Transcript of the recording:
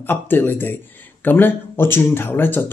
Update 你哋。咁咧，我轉頭咧就。